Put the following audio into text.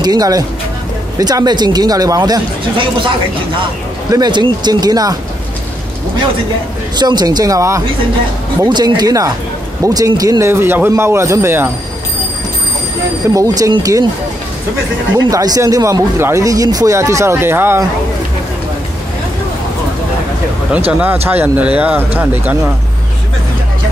件㗎你？你揸咩證件㗎？你話我聽。警察又不殺人，警察。你咩證件啊？我沒有證件。雙程證係嘛？沒證件。冇證件啊！冇證件你入去踎啦，準備啊！你冇證件，唔好咁大聲添啊！冇嗱，你啲煙灰啊跌晒落地下啊！等陣啦，差人嚟啊，差人嚟緊啊！